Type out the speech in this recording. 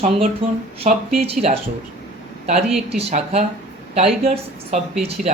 সংগঠন সব পেয়েছির আসর, তারই একটি শাখা টাইগার্স সব পেয়েছির।